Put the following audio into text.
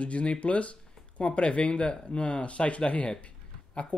Disney Plus, com a pré-venda no site da Ri Happy. A